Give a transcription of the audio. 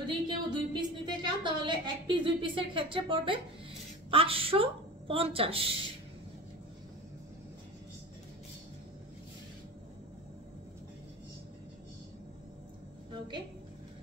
যদি কেউ দুই পিস নিতে চান তাহলে এক পিস দুই পিসের ক্ষেত্রে পড়বে 550। ওকে।